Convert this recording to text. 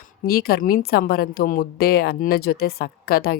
ಈ ಕರ್ಮೀನು ಸಾಂಬಾರಂತೂ ಮುದ್ದೆ ಅನ್ನ ಜೊತೆ ಸಖತ್ತಾಗಿ.